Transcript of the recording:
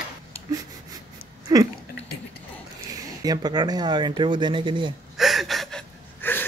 ये पकड़ रहे हैं इंटरव्यू देने के लिए।